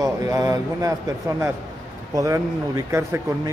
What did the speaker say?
Algunas personas podrán ubicarse conmigo.